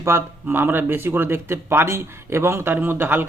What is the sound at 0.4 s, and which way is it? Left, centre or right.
A man's voice, right.